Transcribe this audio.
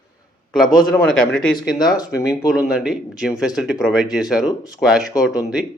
Club హౌస్లో మన communities కింద స్విమ్మింగ్ పూల్ ఉందండి. Gym facility provide చేశారు. స్క్వాష్ కోర్ట్ ఉంది.